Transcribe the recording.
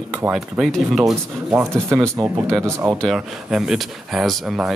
Quite great, even though it's one of the thinnest notebook that is out there. It has a nice